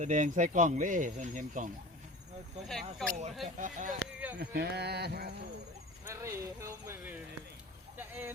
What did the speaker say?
สดงใส่กล้องเลย เพิ่นเห็นกล้อง เห็นกล้อง